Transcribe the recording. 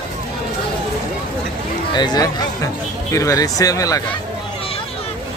এই যে পীরবাড়ি সেম এলাকা।